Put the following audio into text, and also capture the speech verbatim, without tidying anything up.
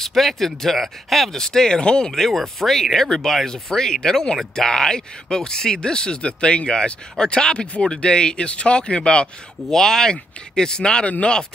Expecting to have to stay at home. They were afraid. Everybody's afraid. They don't want to die. But see, this is the thing, guys. Our topic for today is talking about why it's not enough.